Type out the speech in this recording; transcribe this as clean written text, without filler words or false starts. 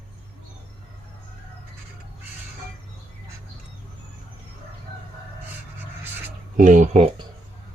16